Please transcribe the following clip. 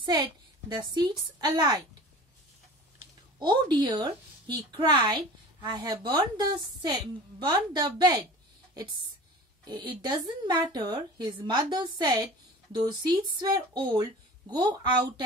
Set the sheets alight. "Oh dear," he cried, "I have burnt the bed." It doesn't matter, his mother said. Those sheets were old. Go out.